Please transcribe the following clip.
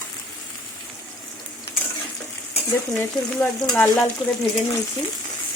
দেখুন, এঁচোড়গুলো একদম লাল লাল করে ভেজে নিয়েছি।